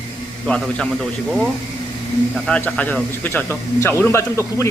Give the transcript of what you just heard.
또 와서 그쵸, 한 번 더 오시고. 자, 살짝 가셔서, 그쵸, 그쵸. 또. 자, 오른발 좀 더 구부리.